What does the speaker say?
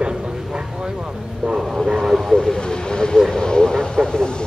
さあ、小川一郎選手、田中二郎さん、岡北選手。